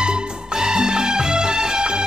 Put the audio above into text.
(no speech)